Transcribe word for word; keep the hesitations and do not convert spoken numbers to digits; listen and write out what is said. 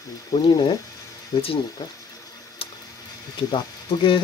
본인의 의지니까 이렇게 나쁘게.